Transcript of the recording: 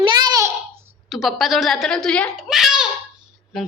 तू पप्पाजवळ जातो ना तुझ्या? मग.